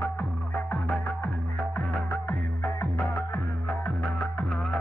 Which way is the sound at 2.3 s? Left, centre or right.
Left.